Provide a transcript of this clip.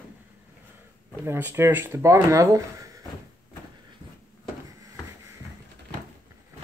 Go downstairs to the bottom level.